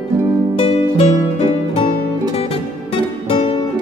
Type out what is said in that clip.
(no speech)